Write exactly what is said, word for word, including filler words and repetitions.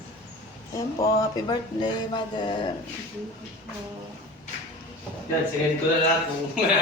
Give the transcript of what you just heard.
Ayan po, happy birthday, Mother. Yan, sinend ko na lahat. Kung